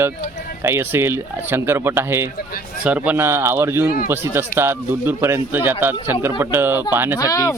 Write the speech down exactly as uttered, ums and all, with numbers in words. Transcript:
काही असेल, शंकरपट आहे, सर पण आवर्जून उपस्थित असतात, दूरदूरपर्यंत जातात शंकरपट पाहण्यासाठी.